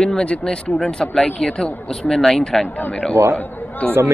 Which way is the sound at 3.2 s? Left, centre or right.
Right.